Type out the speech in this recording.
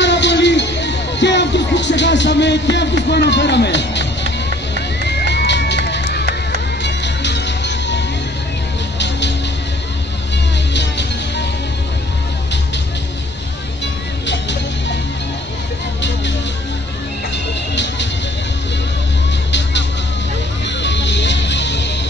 Πάρα πολύ και αυτούς που ξεχάσαμε και αυτούς που αναφέραμε.